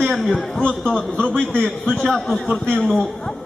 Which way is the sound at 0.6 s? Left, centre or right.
Centre.